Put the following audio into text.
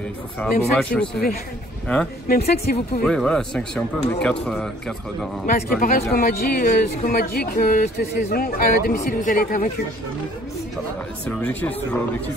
Il faut faire un beau match. Même 5 si vous pouvez. Hein? Même 5 si vous pouvez. Oui, voilà, 5 si on peut, mais 4 dans. Bah, ce qui paraît, ce qu'on m'a dit que cette saison, à domicile, vous allez être invaincu. C'est l'objectif, c'est toujours l'objectif.